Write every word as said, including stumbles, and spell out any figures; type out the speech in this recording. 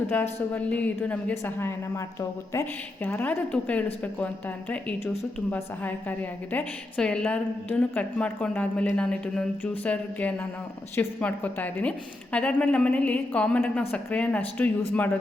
ಸುಧಾರಿಸುವಲ್ಲಿ ಇದು ನಮಗೆ ಸಹಾಯನ ಮಾಡ್ತಾ ಹೋಗುತ್ತೆ. ಯಾರಾದರೂ ತೂಕ ಇಳಿಸ್ಬೇಕು ಅಂತ ಅಂದರೆ ಈ ಜ್ಯೂಸು ತುಂಬ ಸಹಾಯಕಾರಿಯಾಗಿದೆ. ಸೊ ಎಲ್ಲರದ್ದನ್ನು ಕಟ್ ಮಾಡ್ಕೊಂಡಾದಮೇಲೆ ನಾನು ಇದನ್ನು ಜ್ಯೂಸರ್ಗೆ ನಾನು ಶಿಫ್ಟ್ ಮಾಡ್ಕೋತಾ ಇದ್ದೀನಿ. ಅದಾದಮೇಲೆ ನಮ್ಮ ಮನೇಲಿ ಕಾಮನಾಗಿ ನಾವು ಸಕ್ಕರೆಯನ್ನು ಅಷ್ಟು ಯೂಸ್ ಮಾಡೋದು.